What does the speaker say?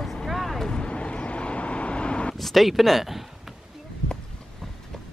Steep, isn't it?